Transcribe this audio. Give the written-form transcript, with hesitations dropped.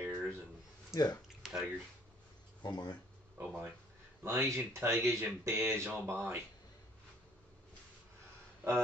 Bears and Yeah. Tigers. Oh my. Oh my. Lions and tigers and bears, oh my.